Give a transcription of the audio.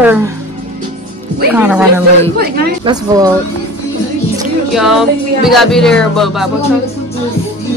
Kind of running late. Let's vlog. Y'all, we gotta be there, but by what time?